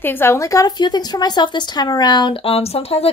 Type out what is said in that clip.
Things. I only got a few things for myself this time around. Sometimes I